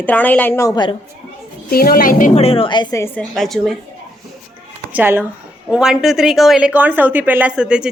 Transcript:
ત્રણેય લાઈનમાં ઊભા રહો. तीनों लाइन में खड़े रहो, ऐसे ऐसे बाजू में. ચાલો, હું 1 2 3 કહું એટલે કોણ સૌથી પહેલાં શોધે છે?